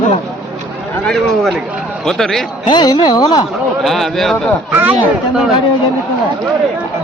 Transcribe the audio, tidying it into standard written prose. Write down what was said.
ಹೋಗ್ತಾವ್ರಿ. ಏ, ಇಲ್ರಿ, ಹೋಗಲ್ಲ. ಹಾ, ಅದೇ. ಗಾಡಿ.